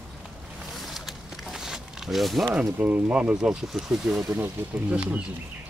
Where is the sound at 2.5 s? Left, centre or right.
Centre.